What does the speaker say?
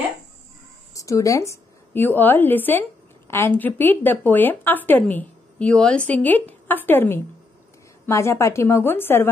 Students, you all listen and repeat the poem after me. You all sing it after me. माझ्या पाठीमागून सर्व.